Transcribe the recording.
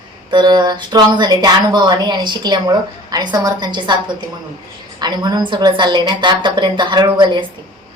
तर स्ट्रॉंग झाले त्या अनुभवाने आणि शिकल्यामुळं आणि समर्थांची साथ होती म्हणून, आणि म्हणून सगळं चाललंय. नाही तर आतापर्यंत हरळ उगाली असती.